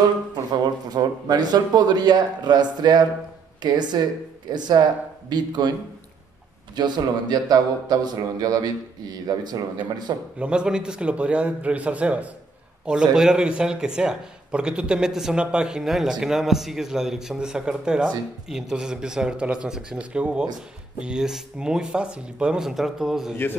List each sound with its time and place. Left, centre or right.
0.5 s speech: right
6.7 s a man's voice: right
10.4 s speech: centre
13.1 s speech: centre